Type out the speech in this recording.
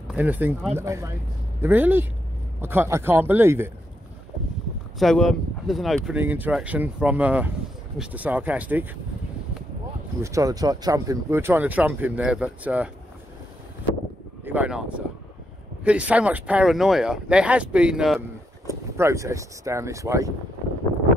Anything? I no, mate. Really? I can't believe it. So there's an opening interaction from Mr. Sarcastic. We was trying to trump him. We were trying to trump him there, but he won't answer. It's so much paranoia. There has been protests down this way.